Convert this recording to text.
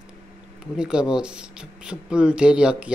보니까 뭐 숯불 데리야끼.